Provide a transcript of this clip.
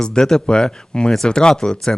З ДТП ми це втратили. Це